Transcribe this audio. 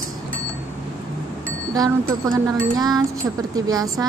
Dan untuk pengenalnya seperti biasa.